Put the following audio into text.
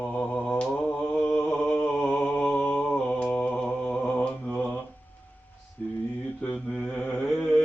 Світ.